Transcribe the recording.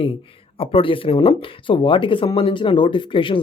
Upload చేస్తూనే ఉన్నాం. So వాటికి సంబంధించిన నోటిఫికేషన్స్.